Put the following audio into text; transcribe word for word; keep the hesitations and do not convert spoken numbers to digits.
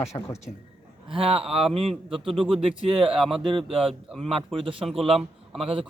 আশা করছেন? হ্যাঁ, আমি যতটুকু দেখছি, আমাদের আমি মাঠ পরিদর্শন করলাম, আমার কাছে।